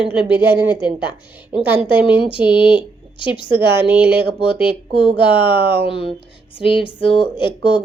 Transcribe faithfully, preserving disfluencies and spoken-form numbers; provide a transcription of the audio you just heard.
ఇంట్లో బిర్యానీనే తింటా. ఇంకా అంతకుమించి చిప్స్ కానీ లేకపోతే ఎక్కువగా స్వీట్స్ ఎక్కువ.